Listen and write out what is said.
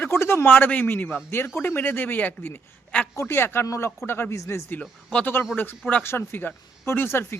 কোটি তো মারবেই মিনিমাম, 1.5 কোটি মেরে দেবেই একদিনে। 1 কোটি 51 লক্ষ টাকার বিজনেস দিল গতকাল production figure, producer figure.